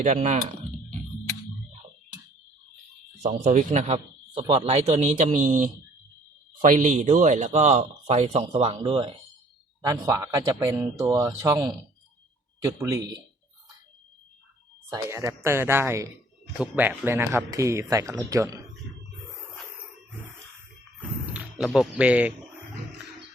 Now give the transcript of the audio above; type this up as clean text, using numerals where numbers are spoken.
ด้านหน้า สองสวิตช์นะครับ สปอตไลท์ตัวนี้จะมี ไฟหรี่ด้วย แล้วก็ไฟส่องสว่างด้วย ด้านขวาก็จะเป็นตัวช่อง จุดบุหรี่ ใส่อะแดปเตอร์ได้ทุกแบบเลยนะครับ ที่ใส่กับรถยนต์ ระบบเบรก